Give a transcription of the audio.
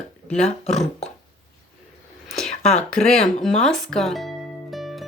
для рук. А крем-маска.